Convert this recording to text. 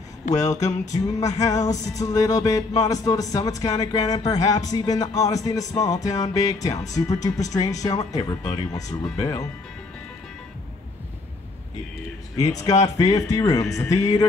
Welcome to my house. It's a little bit modest, though to some it's kind of grand and perhaps even the oddest in a small town, big town, super duper strange town where everybody wants to rebel. It's got 50 rooms, a theater.